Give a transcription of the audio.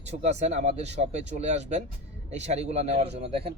ইচ্ছুক আছেন আমাদের শপে চলে আসবেন এই শাড়িগুলো নেওয়ার জন্য। দেখেন।